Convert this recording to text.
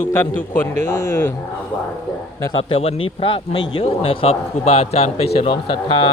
ทุกท่านทุกคนเด้อ นะครับ แต่วันนี้พระไม่เยอะนะครับครูบาอาจารย์ไปฉลองศรัทธา